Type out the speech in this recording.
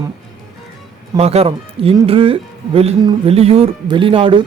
மகரம். இன்று வெளியூர் வெளிநாடு.